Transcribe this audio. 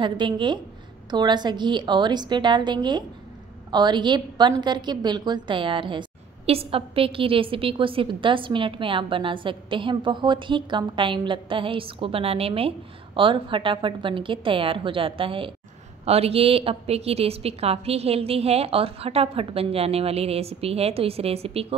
ढक देंगे, थोड़ा सा घी और इस पे डाल देंगे और ये बन करके बिल्कुल तैयार है। इस अप्पे की रेसिपी को सिर्फ 10 मिनट में आप बना सकते हैं। बहुत ही कम टाइम लगता है इसको बनाने में और फटाफट बन के तैयार हो जाता है। और ये अप्पे की रेसिपी काफ़ी हेल्दी है और फटाफट बन जाने वाली रेसिपी है। तो इस रेसिपी को